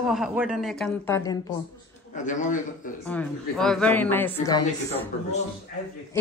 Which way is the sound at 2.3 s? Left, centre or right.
Left.